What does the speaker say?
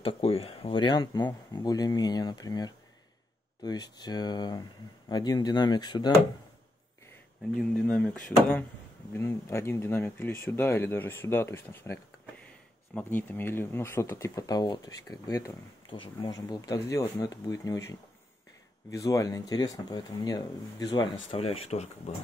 Такой вариант, но более-менее, например. То есть один динамик сюда, один динамик сюда, один динамик или сюда, или даже сюда, то есть там смотря как с магнитами, или ну что-то типа того. То есть как бы это тоже можно было бы так сделать, но это будет не очень визуально интересно, поэтому мне визуальная составляющая тоже как бы.